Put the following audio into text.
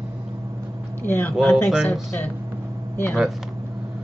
Yeah, I think so too. Yeah. But.